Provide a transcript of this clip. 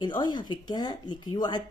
ال I هفكها ل Q على.